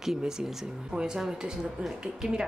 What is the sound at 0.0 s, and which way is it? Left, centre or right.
Speech, centre.